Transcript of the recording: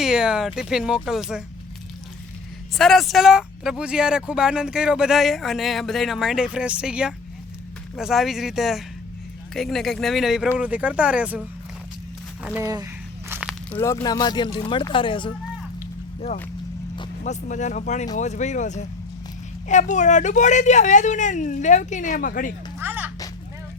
Tiffin મોકલશે. સરસ, ચલો, પ્રભુજી યારે ખૂબ આનંદ કર્યો બધાએ અને બધાના માઇન્ડ ફ્રેશ થઈ ગયા. બસ આવી જ રીતે કંઈક ને કંઈક નવી નવી પ્રવૃત્તિ કરતા રહેશું અને વ્લોગના માધ્યમથી મળતા રહેશું. જો, મસ્ત મજાનો પાણીનો હોજ ભર્યો છે. એ ડુબોડી દો વેદુને ને દેવકીને એમાં ઘડીક.